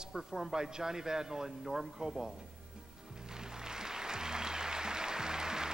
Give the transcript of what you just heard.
Performed by Johnny Vadnal and Norm Cobalt.